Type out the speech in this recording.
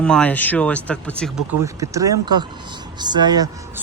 Має що ось так по цих бокових підтримках. Все є.